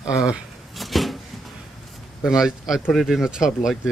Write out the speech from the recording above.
Then I put it in a tub like